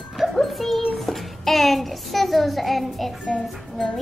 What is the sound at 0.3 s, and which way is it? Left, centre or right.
Child singing, centre.